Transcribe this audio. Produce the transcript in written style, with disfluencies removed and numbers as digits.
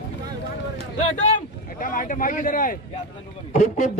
खूप खूप.